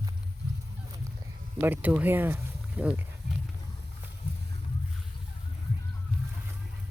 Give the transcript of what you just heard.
બધું હે. જોઈ.